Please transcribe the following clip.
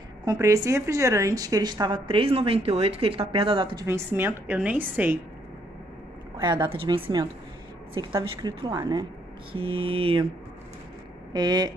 Comprei esse refrigerante, que ele estava R$ 3,98, que ele tá perto da data de vencimento. Eu nem sei qual é a data de vencimento. Sei que tava escrito lá, né? Que é